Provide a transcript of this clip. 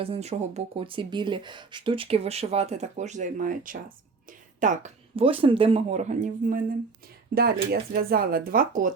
З іншого боку, ці білі штучки вишивати також займає час. Так, 8 демогоргонів в мене. Далі я зв'язала два котика.